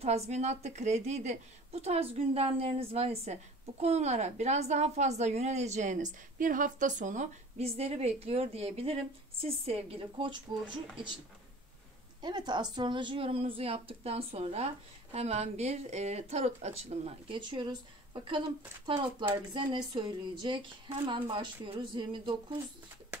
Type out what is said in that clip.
Tazminattı, krediydi. Bu tarz gündemleriniz var ise bu konulara biraz daha fazla yöneleceğiniz bir hafta sonu bizleri bekliyor diyebilirim. Siz sevgili Koç burcu için. Evet, astroloji yorumunuzu yaptıktan sonra hemen bir tarot açılımına geçiyoruz. Bakalım tarotlar bize ne söyleyecek? Hemen başlıyoruz. 29